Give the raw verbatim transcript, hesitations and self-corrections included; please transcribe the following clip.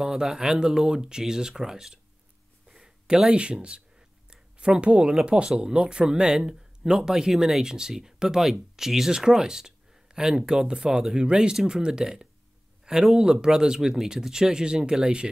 Father and the Lord Jesus Christ. Galatians. From Paul, an apostle, not from men, not by human agency, but by Jesus Christ and God the Father, who raised him from the dead. And all the brothers with me to the churches in Galatia.